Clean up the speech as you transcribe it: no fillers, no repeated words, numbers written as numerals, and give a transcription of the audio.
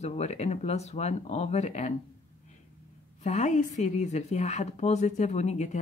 Power n plus 1 over n. فهاي ال series اللي فيها حد positive و negative.